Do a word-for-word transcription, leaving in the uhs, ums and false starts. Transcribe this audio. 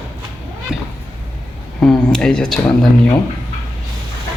হুম, এই যে হচ্ছে বান্ধার নিয়ম।